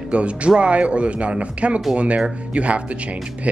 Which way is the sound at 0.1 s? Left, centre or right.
Right.